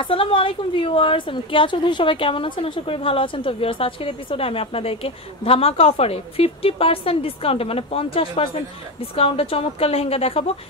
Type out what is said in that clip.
আসসালামু আলাইকুম ভিউয়ার্স, আমি কেয়া চৌধুরী। সবাই কেমন আছেন? আশা করি ভালো আছেন। তো ভিউয়ার্স, আজকের এপিসোডে আমি আপনাদেরকে ধামাকা অফারে 50% ডিসকাউন্টে, মানে 50% ডিসকাউন্টে চমৎকার লেহেঙ্গা দেখাবো।